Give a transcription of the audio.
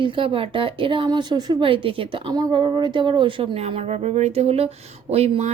বাটা, এরা আমার শ্বশুর বাড়িতে খেত। আমার বাবার বাড়িতে আবার ওইসব নেই। আমার বাবার বাড়িতে হলো ওই মা।